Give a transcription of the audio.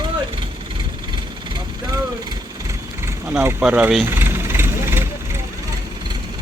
આના ઉપર રવિ.